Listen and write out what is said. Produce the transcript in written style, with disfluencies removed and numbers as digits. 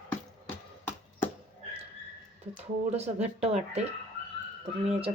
तर थोडंसं घट्ट वाटते, तर मी याच्यात.